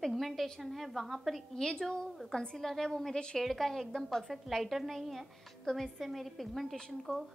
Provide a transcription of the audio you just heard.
pigmentation है वहाँ पर ये जो कंसीलर है वो मेरे शेड का है, एकदम परफेक्ट, लाइटर नहीं है, तो मैं इससे मेरी पिगमेंटेशन को